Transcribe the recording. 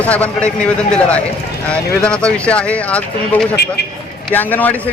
साहेबांकडे एक निवेदन दिलेलं आहे. निवेदनाचा विषय आहे, आज तुम्ही बघू शकता की अंगणवाडी.